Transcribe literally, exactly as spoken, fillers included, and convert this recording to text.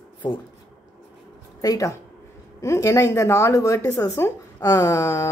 four, ரைட்டா? ம் ஏன்னா இந்த நாலு வேர்டிசஸும்.